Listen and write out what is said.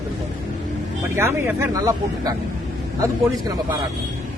But யாமே FIR நல்லா போட்டிருக்காங்க. அது போலீஸ்க்கு நம்ம பாராட்டணும்.